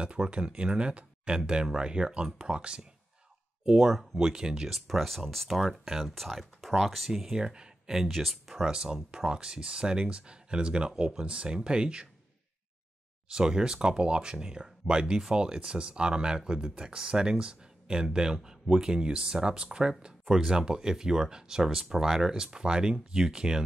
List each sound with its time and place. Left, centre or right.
0.0 s speech: right; by 4.3 s centre
4.3 s speech: centre
4.6 s speech: centre
7.1 s speech: centre
7.9 s speech: centre
8.6 s speech: centre
13.3 s speech: centre